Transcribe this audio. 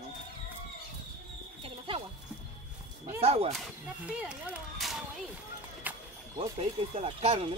¿Quiere más agua? ¿Más agua? Usted pida, yo le voy a echar agua ahí. Vos pedí que ahí está la carne, mira.